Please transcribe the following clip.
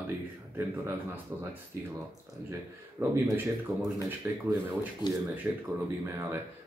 Tento raz nás to zastihlo. Takže robíme všetko možné, špekulujeme, očkujeme, všetko robíme, ale